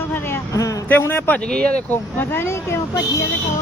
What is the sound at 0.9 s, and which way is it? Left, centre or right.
Speech, left.